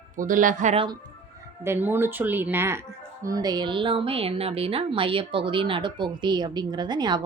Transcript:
புதுலகரம், தென் 3 சொல்லி ந, இந்த எல்லாமே என்ன அப்படின்னா மையப்பகுதி, நடுப்பகுதி அப்படிங்கிறத ஞாபகம்.